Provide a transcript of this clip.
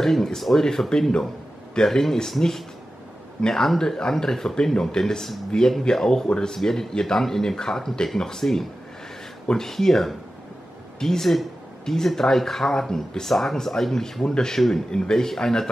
Ring ist eure Verbindung. Der Ring ist nicht eine andere Verbindung, denn das werden wir auch oder das werdet ihr dann in dem Kartendeck noch sehen. Und hier, diese drei Karten besagen es eigentlich wunderschön, in welch einer